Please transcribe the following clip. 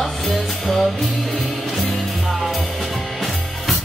Is coming to town.